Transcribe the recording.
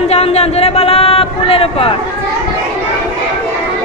জন জন জোরে বলো, ফুলের উপর।